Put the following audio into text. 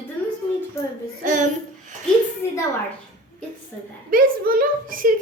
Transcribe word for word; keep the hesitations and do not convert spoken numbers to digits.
Duydunuz mu hiç böyle bir söz? Ee, Etsy'de var. Etsy'de. Biz bunu şirket